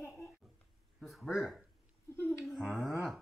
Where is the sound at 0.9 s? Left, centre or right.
Centre.